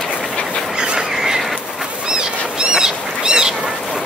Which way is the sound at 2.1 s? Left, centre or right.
Right.